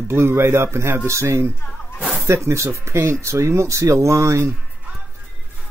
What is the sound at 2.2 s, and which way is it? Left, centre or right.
Speech, right.